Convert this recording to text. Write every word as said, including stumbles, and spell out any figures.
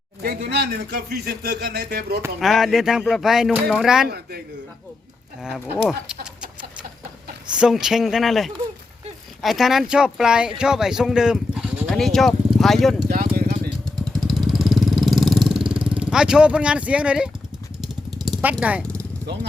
เก่งตัวนั้นเนี่ยมันก็พรีเซนเตอร์กันในแบบรถน้อง อ่าเดินทางปลอดภัยหนุ่มหนองร้าน ครับโอ้ ทรงเชงทั้งนั้นเลย ไอ้ท่านั้นชอบปลายชอบไอ้ทรงเดิม อันนี้ชอบพายย่น จ้าเลยครับนี่ เอาโชว์ผลงานเสียงหน่อยดิ ปัดหน่อย สอง